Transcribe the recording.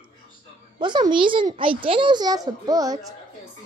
For some reason, I didn't know that's a book.